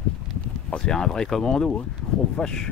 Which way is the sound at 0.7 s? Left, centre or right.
Centre.